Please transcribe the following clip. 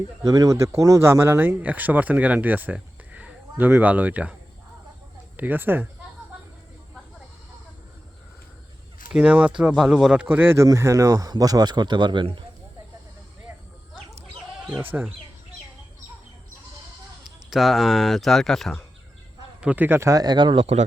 জমির মধ্যে কোনো ঝামেলা নাই, 100% গ্যারান্টি আছে। জমি ভালো এটা, ঠিক আছে। কিনা মাত্র বালু ভরাট করে জমি হেন বসবাস করতে পারবেন, ঠিক আছে। 4 কাঠা, প্রতি কাঠা 11 লক্ষ টাকা।